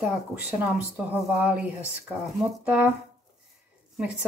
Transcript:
Tak, už se nám z toho válí hezká hmota. My chceme